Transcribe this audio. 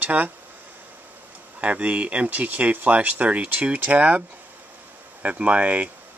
I have the MTK Flash 32 tab. I have my